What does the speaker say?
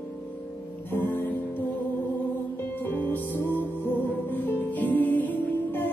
Narito ang puso ko, naghihintay.